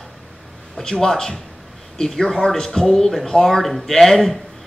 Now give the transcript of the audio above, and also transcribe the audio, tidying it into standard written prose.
But you watch. If your heart is cold and hard and dead,